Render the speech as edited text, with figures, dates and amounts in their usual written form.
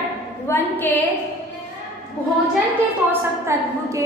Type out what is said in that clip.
1 के भोजन के पोषक तत्व के।